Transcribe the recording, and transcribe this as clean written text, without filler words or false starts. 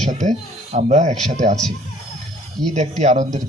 সাথে আমরা একসাথে আছি। ঈদ একটি আনন্দের।